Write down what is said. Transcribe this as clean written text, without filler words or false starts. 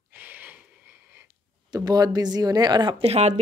तो बहुत बिजी होना है और अपने हाथ भी।